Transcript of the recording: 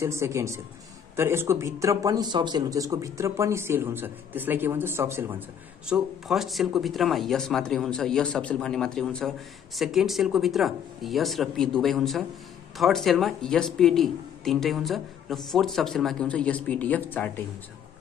Sale, second sale. तर यसको भित्र पनि सब सेल हुन्छ, यसको भित्र पनि सेल हुन्छ, त्यसलाई के भन्छ? सब सेल भन्छ। सो फर्स्ट सेलको भित्रमा यस मात्रै हुन्छ, यस सब सेल भन्ने मात्रै हुन्छ। सेकेन्ड सेलको भित्र यस र पी दुवै हुन्छ। थर्ड सेलमा एसपिडी तिनटै हुन्छ र फोर्थ सब सेलमा के हुन्छ? एसपिडिएफ चारटै हुन्छ।